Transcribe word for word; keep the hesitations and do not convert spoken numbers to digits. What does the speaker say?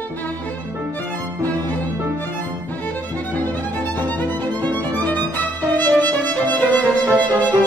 (no speech)